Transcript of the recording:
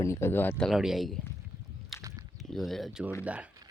નીકળતો આ તલાવડી આવી ગઈ, જો જોરદાર.